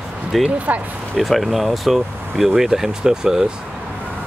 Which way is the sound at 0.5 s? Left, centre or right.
Right.